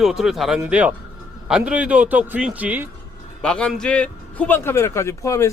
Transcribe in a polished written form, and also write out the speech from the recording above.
오토를 달았는데요. 안드로이드 오토 9인치 마감재 후방 카메라까지 포함해서.